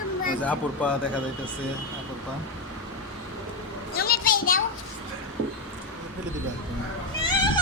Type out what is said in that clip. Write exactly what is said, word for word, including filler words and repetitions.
ওই যে আপুর পা দেখা যাইতেছে, আপুর পা। আমি পাই দাও। ফেলে দিবে।